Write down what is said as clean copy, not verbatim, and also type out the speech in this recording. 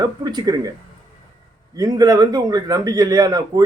பிடிச்சிக்கிறங்க. இதில் வந்து உங்களுக்கு நம்பிக்கை இல்லையா, நான் கோயில்.